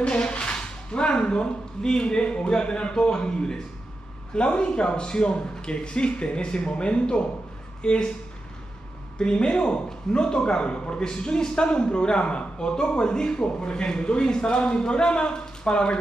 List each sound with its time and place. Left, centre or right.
0.0 s a sound: left
1.8 s a man's voice: left
9.2 s a man's voice: left